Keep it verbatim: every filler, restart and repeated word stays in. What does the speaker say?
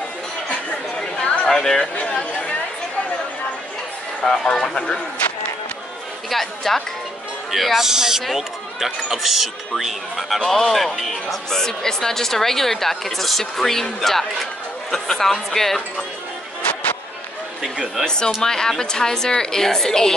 Hi there. Uh, R one hundred. You got duck? Yeah, smoked duck of Supreme. I don't know what that means, but It's not just a regular duck, it's, it's a, a supreme, supreme duck. duck. Sounds good. Good, right? So my appetizer is yeah, a